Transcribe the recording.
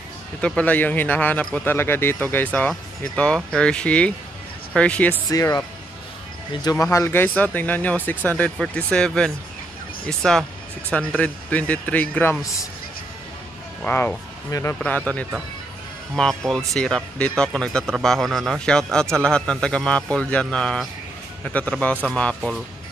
Ito pala yung hinahanap ko talaga dito guys, oh. Ito, Hershey's syrup. Medyo mahal guys, oh. Tingnan nyo, 647. Isa, 623 grams. Wow. Meron pa ata nito. Maple syrup. Dito ako nagtatrabaho no. Shout out sa lahat ng taga Maple dyan na nagtatrabaho sa Maple.